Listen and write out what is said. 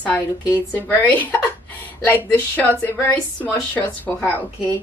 Side, okay, it's a very like the shorts, a very small shorts for her, okay.